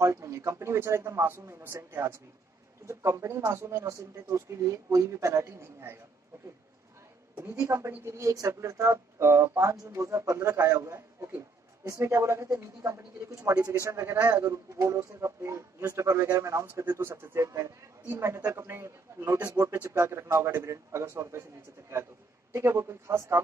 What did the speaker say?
Fault नहीं है, company बेचारा एकदम मासूम इनोसेंट है आज भी। तो जब कंपनी मासूम इनोसेंट है तो उसके लिए कोई भी पेनल्टी नहीं आएगा। ओके, निधि कंपनी के लिए एक सर्कुलर था 5 जून 2015 का आया हुआ है। ओके, इसमें क्या बोला गया था, निधि कंपनी के लिए कुछ मॉडिफिकेशन वगैरह है, अगर उनको वो लोग सिर्फ अपने न्यूज़पेपर वगैरह में अनाउंस करते तो सफिशिएंट है। 3 महीने तक अपने नोटिस बोर्ड पे चिपका के रखना होगा डिविडेंड, अगर 100 रुपये से नीचे तक का है तो ठीक है। वो कोई खास काम।